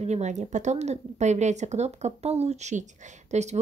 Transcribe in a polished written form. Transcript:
Внимание. Потом появляется кнопка «Получить». То есть вы